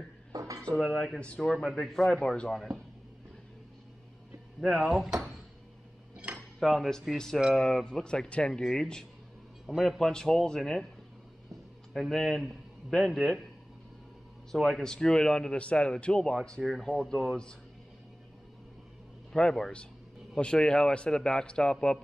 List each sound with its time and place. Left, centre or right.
0.3 s dishes: right
0.7 s a man's voice: centre
1.2 s speech: centre
1.5 s a man's voice: centre
4.6 s a man's voice: centre
6.1 s cutlery: centre
6.6 s a man's voice: centre
9.7 s speech: centre
11.9 s a man's voice: centre
14.5 s a man's voice: centre
19.3 s speech: centre